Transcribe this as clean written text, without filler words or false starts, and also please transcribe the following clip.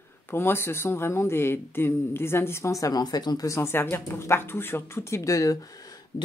Pour moi, ce sont vraiment des indispensables. En fait, on peut s'en servir pour partout, sur tout type de